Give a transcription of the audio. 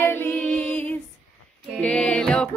Feliz, que lo